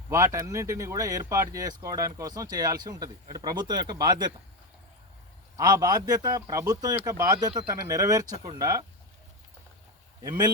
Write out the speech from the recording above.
వాటన్నింటినీ కూడా ఏర్పాటు చేసుకోవడానికి కోసం చేయాల్సి ఉంటుంది. అంటే ప్రభుత్వం యొక్క బాధ్యత. ఆ బాధ్యత, ప్రభుత్వం యొక్క బాధ్యత తను నెరవేర్చకుండా ఎమ్మెల్యే.